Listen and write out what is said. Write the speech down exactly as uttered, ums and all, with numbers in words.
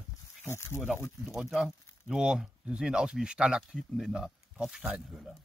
Struktur da unten drunter. So, sie sehen aus wie Stalaktiten in der Tropfsteinhöhle.